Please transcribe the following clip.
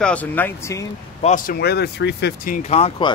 2019 Boston Whaler 315 Conquest.